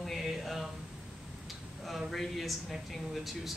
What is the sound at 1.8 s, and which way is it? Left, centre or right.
A man's voice, centre.